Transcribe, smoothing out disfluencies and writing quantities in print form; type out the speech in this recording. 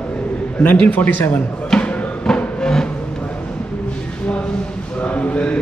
1947।